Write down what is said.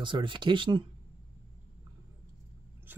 Certification.